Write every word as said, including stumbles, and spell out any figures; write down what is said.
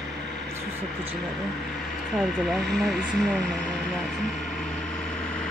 Su satıcıları, kargolar, bunlar izinli olmaları lazım.